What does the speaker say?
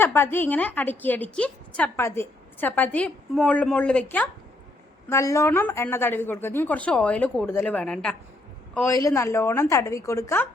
ചപ്പാത്തി ഇങ്ങനെ അടുക്കി അടുക്കി ചപ്പാത്തി മുകളിൽ മുകളിൽ വെക്കാം. നല്ലോണം എണ്ണ തടവി കൊടുക്കുക. ഇനി കുറച്ച് ഓയിൽ കൂടുതൽ വേണം കേട്ടോ. ഓയിൽ നല്ലോണം തടവി കൊടുക്കുക.